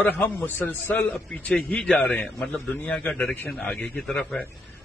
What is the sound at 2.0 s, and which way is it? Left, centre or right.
Speech, left.